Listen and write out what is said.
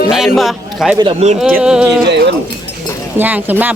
แม่นบ่ ขายไปละ 17,000 เมื่อกี้เลยมัน ย่างขึ้นมา